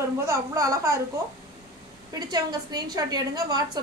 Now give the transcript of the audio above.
வரும்போது அவ்வளோ அழகாக இருக்கும். பிடிச்சவங்க ஸ்க்ரீன்ஷாட் எடுங்க, வாட்ஸ்அப்.